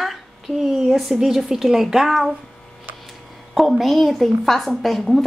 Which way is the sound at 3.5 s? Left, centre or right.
Centre.